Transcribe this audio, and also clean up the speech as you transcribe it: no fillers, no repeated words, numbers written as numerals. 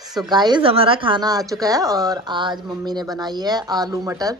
So guys हमारा खाना आ चुका है और आज मम्मी ने बनाई है आलू मटर।